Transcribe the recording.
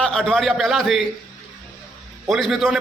અઠવાડિયા પહેલાંથી પોલીસ મિત્રોને.